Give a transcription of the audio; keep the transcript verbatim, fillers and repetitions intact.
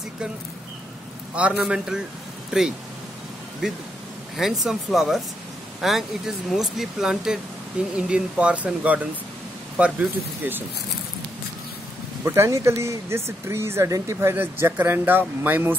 Mexican ornamental tree with handsome flowers, and it is mostly planted in Indian parks and gardens for beautification. Botanically, this tree is identified as Jacaranda mimosa.